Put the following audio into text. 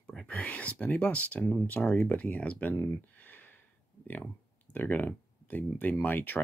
Bradberry has been a bust, and I'm sorry, but he has been, you know, they might try.